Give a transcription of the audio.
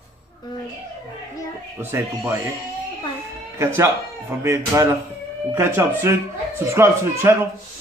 Yeah. We'll say goodbye, yeah? Goodbye. Catch up from me and Kyla. We'll catch up soon. Subscribe to the channel.